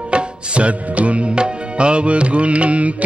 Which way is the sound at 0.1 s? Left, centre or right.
Right.